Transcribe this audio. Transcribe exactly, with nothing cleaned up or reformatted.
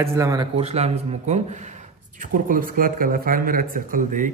Azizlar, mana ko'rishlarimiz mumkin. Chuqur qilib складка lar формироваться qildik.